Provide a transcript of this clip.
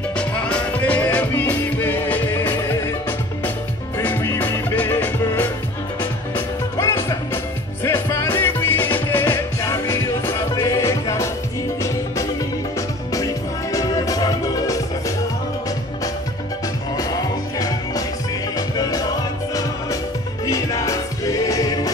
And there we wait when we remember. What is that? Say, Father, we get carry us away captivity. Require from us a song. For how can we sing the Lord's song in our great?